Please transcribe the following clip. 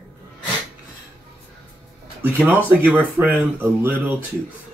We can also give our friend a little tooth.